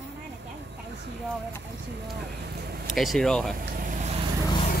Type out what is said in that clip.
Cây siro hả?